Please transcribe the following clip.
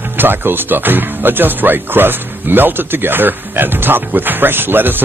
Taco stuffing, a just right crust, melted together, and topped with fresh lettuce.